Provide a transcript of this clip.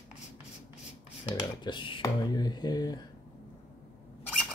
Maybe I'll just show you here.